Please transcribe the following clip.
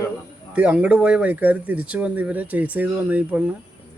അങ്ങോട്ട് പോയ ബൈക്കാർ തിരിച്ചു വന്ന് ഇവരെ ചേസ് ചെയ്ത് വന്നപ്പോഴാണ്.